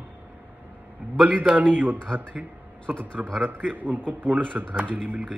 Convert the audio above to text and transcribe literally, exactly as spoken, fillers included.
बलिदानी योद्धा थे स्वतंत्र भारत के, उनको पूर्ण श्रद्धांजलि मिल गई।